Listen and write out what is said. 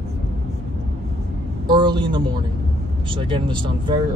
Early in the morning. So they're getting this done very